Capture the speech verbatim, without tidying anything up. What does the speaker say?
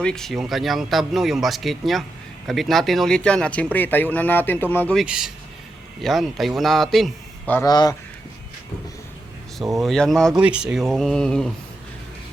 Gawiks, yung kanyang tub, no, yung basket niya. Kabit natin ulit yan at siyempre tayo na natin to mga gawiks. Yan, tayo natin para. So yan mga gawiks, yung.